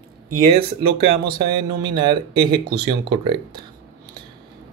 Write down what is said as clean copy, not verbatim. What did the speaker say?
Y es lo que vamos a denominar ejecución correcta.